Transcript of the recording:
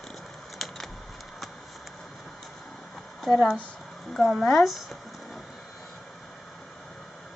Teraz Gomez.